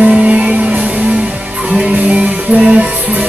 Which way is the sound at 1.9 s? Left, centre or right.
Right.